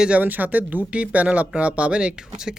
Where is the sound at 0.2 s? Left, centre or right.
Right.